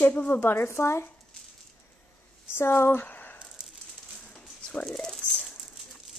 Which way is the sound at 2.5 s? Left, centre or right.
Left.